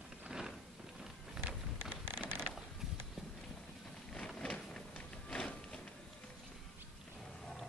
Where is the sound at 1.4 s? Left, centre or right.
Right.